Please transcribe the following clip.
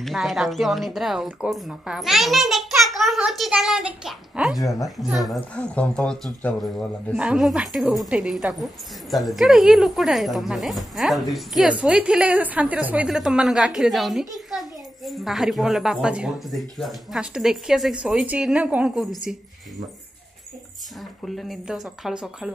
ନାଇଁ, ରାତି ଅନିଦ୍ରା ଆଉ କରୁନ ପାପ। ନାଇଁ ନାଇଁ, ଦେଖିବା କଣ ହଉଛି, ଚାଲ ଦେଖିବା। ଝିଅ ନା, ଝିଅ ନା, ତମ ଚୁପଚାପ ରହିବ ହେଲା। ନା, ମୁଁ ପାଟିକୁ ଉଠେଇଦେବି ତାକୁ। କେଡ଼େ ଇଏ ଲୋକଟା ଏ ତମମାନେ, କିଏ ଶୋଇଥିଲେ, ଶାନ୍ତିରେ ଶୋଇଥିଲେ, ତମମାନଙ୍କ ଆଖିରେ ଯାଉନି। ବାହାରି ପଡ଼ିଲେ ବାପା ଝିଅ। ଦେଖିବା। ଫାଷ୍ଟ ଦେଖିବା ସେ ଶୋଇଛି ନା କଣ କରୁଛି। ଫୁଲ ନିଦ ସକାଳୁ ସକାଳୁ।